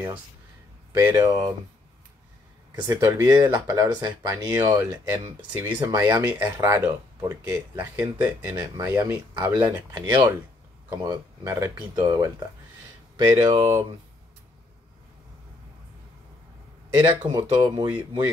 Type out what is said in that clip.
Pero que se te olvide las palabras en español. Si vivís en Miami es raro, porque la gente en Miami habla en español, como me repito de vuelta. Pero era como todo muy, muy.